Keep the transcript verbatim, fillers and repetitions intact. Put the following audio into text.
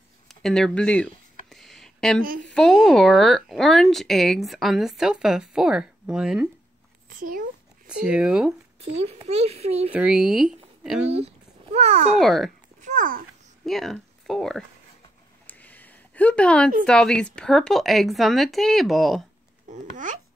And they're blue. And four orange eggs on the sofa. Four. One, Two, two, two, three, three, three, and four. four. Four. Yeah, four. Who balanced all these purple eggs on the table? One.